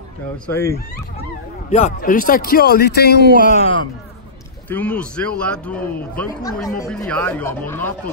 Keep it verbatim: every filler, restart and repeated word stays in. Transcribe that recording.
É isso aí. E ó, a gente tá aqui, ó, ali tem um, uh, tem um museu lá do Banco Imobiliário, ó, Monopoly.